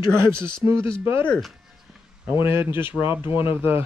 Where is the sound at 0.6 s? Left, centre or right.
Right.